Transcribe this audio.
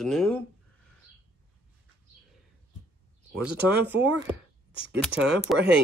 Afternoon. What is it time for? It's a good time for a hang.